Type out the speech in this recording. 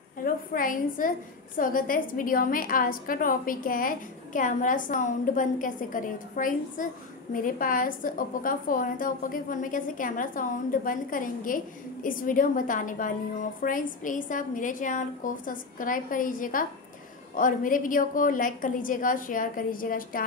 Hello friends, स्वागत है इस वीडियो में। आज का टॉपिक है कैमरा साउंड बंद कैसे करें। तो फ्रेंड्स, मेरे पास ओप्पो का फ़ोन है, तो ओप्पो के फ़ोन में कैसे कैमरा साउंड बंद करेंगे इस वीडियो में बताने वाली हूँ। फ्रेंड्स प्लीज़ आप मेरे चैनल को सब्सक्राइब कर लीजिएगा और मेरे वीडियो को लाइक कर लीजिएगा, शेयर कर लीजिएगा। स्टार्ट।